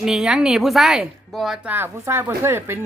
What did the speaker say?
หนี้หยังหนี้ผู้ชาย บ่จ้าผู้ชายบ่เคยเป็น